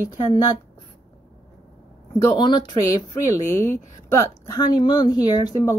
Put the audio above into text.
Cannot go on a trip freely, but honeymoon here symbolizes.